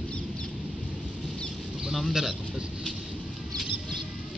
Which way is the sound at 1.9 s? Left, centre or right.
Centre.